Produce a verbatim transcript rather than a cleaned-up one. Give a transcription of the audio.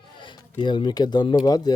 রিয়েলমিকে ধন্যবাদ।